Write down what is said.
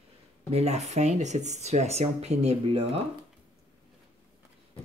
Mais la fin de cette situation pénible-là.